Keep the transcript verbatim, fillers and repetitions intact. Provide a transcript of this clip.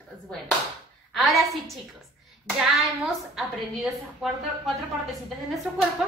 Pues bueno, ahora sí, chicos, ya hemos aprendido estas cuatro, cuatro partecitas de nuestro cuerpo.